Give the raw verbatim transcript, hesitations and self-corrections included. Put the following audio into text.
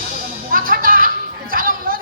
কথাটা যেন মন।